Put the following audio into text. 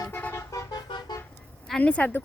అన్నీ సర్దు.